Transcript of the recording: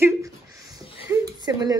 Similar.